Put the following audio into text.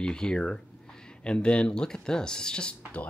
Here. And then look at this. It's just